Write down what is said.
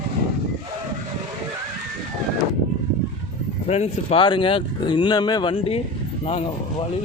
Friends பாருங்கள், இன்னுமே வண்டி நாங்கள் வழியில்.